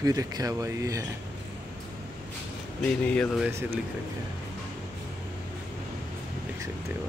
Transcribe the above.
भी रखा है भाई, ये है। नहीं नहीं, ये तो वैसे लिख रखा है, देख सकते हो।